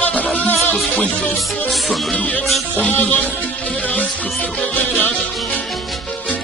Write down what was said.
Para Discos Fuentes, Sonolux, Ondina y Discos Tropical.